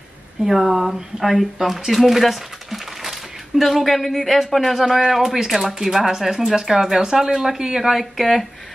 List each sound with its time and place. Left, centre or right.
0.5 s speech: centre
8.0 s speech: centre